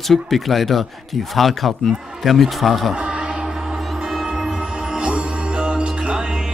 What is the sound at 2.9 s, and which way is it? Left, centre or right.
Music, right.